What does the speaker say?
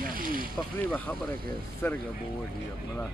په خولې به خبره کوې، سترګه به وهي، ملا.